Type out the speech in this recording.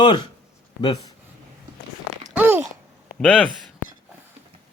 Dur. Bif. Bif.